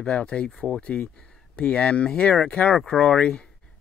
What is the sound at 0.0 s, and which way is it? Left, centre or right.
Speech, left.